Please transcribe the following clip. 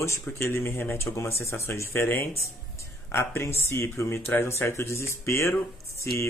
Porque ele me remete a algumas sensações diferentes. A princípio, me traz um certo desespero se